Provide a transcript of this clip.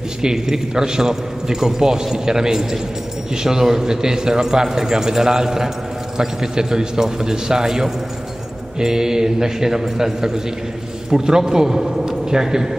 Gli scheletri che però sono decomposti chiaramente, e ci sono le teste da una parte, le gambe dall'altra, qualche pezzetto di stoffa del saio, e una scena abbastanza così. Purtroppo c'è anche